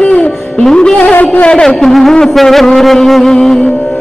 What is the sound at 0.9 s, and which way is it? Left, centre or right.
Music, left.